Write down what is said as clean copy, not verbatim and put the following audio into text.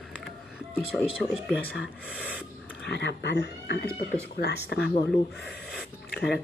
Isuk-isuk wis biasa harapan anak wis padha sekolah 7.30. Gara.